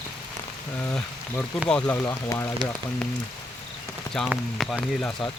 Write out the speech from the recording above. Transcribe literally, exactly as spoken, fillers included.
अं, भरपूर पाऊस लागला, वाळा बिळा पण जाम पाणी येईल असात.